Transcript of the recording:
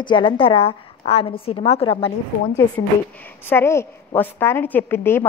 జలంధర ఆమెను సినిమాకు రమ్మని ఫోన్ చేసింది. సరే వస్తానని చెప్పింది.